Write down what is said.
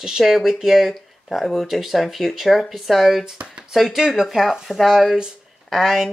to share with you, that I will do so in future episodes. So do look out for those. And